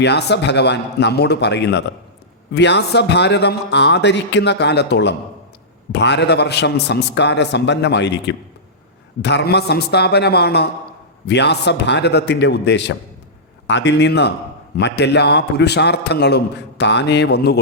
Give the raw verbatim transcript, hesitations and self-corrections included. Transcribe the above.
വ്യാസഭഗവാൻ നമ്മോട് പറയുന്നത്. വ്യാസഭാരതം ആദരിക്കുന്ന കാലത്തോളം ഭാരതവർഷം സംസ്കാര സമ്പന്നമായിരിക്കും. ധർമ്മ സംസ്ഥാപനമാണ് വ്യാസഭാരതത്തിന്റെ ഉദ്ദേശം. അതിൽ നിന്ന് മറ്റെല്ലാ പുരുഷാർത്ഥങ്ങളും താനേ വന്നുകൊള്ളും.